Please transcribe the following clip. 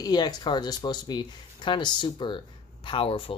EX cards are supposed to be kind of super powerful.